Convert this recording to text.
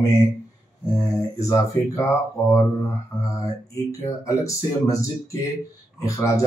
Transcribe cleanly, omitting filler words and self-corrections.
में इजाफे का और एक अलग से मस्जिद के अखराजात।